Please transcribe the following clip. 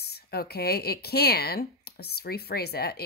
Okay, it can, let's rephrase that.